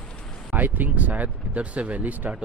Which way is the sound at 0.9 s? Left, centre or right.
Right.